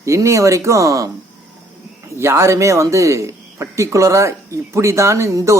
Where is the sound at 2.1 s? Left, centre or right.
Right.